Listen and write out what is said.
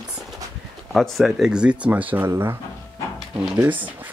Outside exit, mashallah. And this.